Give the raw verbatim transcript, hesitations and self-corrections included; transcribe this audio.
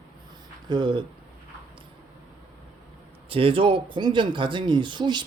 그 제조 공정 과정이 수십.